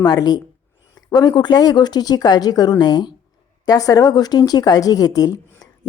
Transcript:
मारली व मी कुठल्याही गोष्टीची काळजी करू नये, त्या सर्व गोष्टींची काळजी घेतील.